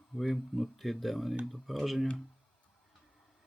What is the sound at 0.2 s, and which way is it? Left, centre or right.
Speech, centre.